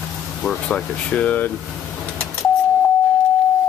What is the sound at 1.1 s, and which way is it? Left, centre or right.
Speech, left.